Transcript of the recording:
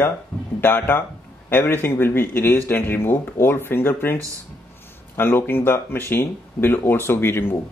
Data, everything will be erased and removed. All fingerprints unlocking the machine will also be removed.